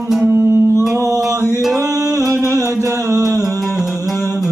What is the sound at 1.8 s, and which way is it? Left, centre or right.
Music, right.